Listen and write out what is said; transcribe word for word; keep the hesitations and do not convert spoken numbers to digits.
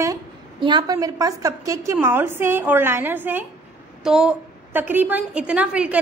यहाँ पर मेरे पास कपकेक के माउल्स हैं और लाइनर्स हैं, तो तकरीबन इतना फिल करें।